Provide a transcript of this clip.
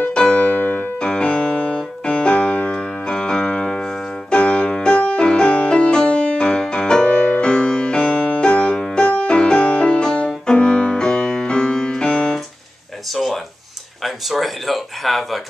And so on. I'm sorry I don't have a